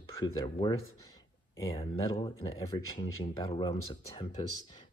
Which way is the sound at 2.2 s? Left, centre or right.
Centre.